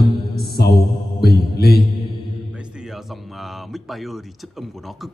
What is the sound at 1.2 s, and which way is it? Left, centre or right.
Mantra, left.